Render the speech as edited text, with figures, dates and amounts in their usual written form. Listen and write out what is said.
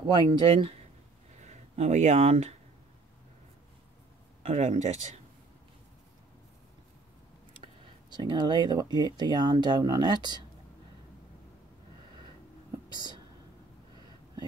Winding our yarn around it. So I'm going to lay the yarn down on it. Oops. There.